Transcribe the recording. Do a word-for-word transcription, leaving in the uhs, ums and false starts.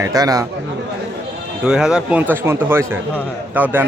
তাই না? দুই হাজার পঞ্চাশ পর্যন্ত হয়েছে, তাও দেন।